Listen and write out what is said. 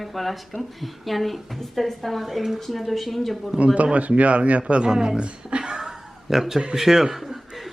Var aşkım. Yani ister istemez evin içine döşeyince boruları. Onu tamam şimdi yarın yaparız onları. Evet. Yapacak bir şey yok.